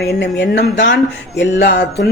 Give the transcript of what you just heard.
என்னும் எண்ணம் தான் எல்லா.